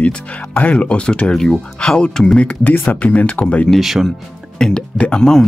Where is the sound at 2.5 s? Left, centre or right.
Left.